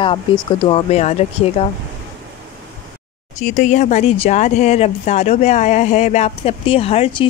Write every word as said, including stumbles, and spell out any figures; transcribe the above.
आप भी इसको दुआ में याद रखिएगा। जी तो ये हमारी जान है, रमज़ानों में आया है। मैं आपसे अपनी हर चीज़।